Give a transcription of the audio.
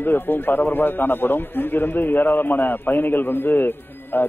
எப்பவும் பரபரப்பாக காணப்படும். இங்கிருந்து ஏராளமான பயணிகள் வந்து